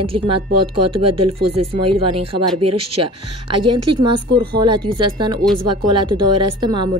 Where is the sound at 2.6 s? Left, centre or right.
Right.